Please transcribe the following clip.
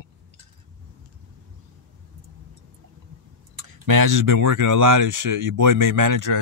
Man, I just been working a lot of shit. Your boy made manager.